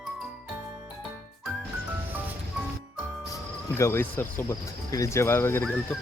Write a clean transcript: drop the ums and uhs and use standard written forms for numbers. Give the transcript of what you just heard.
Gavai sir सोबत इकडे जेवाय वगैरे गेलतो.